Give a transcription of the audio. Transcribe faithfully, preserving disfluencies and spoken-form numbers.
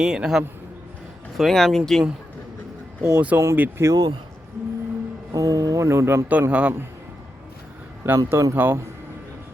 นี้นะครับ สวยงามจริง ๆ โอ้ทรงบิดผิว โอ้ดูลำต้นเขาครับ ลำต้นเขา